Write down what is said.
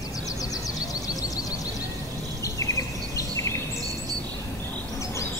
(no speech)